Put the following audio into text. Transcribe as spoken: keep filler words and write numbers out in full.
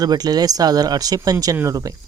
भेटलेले आहे सहा हजार आठशे पंच्याण्णव रुपये.